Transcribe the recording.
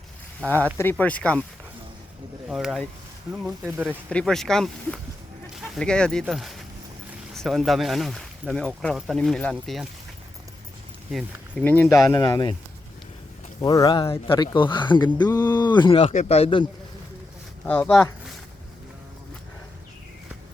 Ah, Trippers Camp. Alright. Ano Mount Everest? Trippers Camp. Halika kayo dito. So ang daming ano, daming okra, tanim nila auntie yan. Yun. Tignan niyo yung daanan namin. Alright, tariko hanggang dun. Akit tayo dun. Ah, pa.